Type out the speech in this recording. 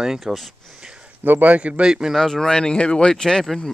Because nobody could beat me, and I was a reigning heavyweight champion.